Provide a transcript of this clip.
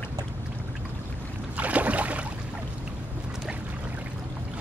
(no speech)